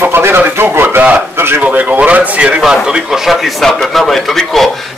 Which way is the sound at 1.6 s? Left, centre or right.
Right.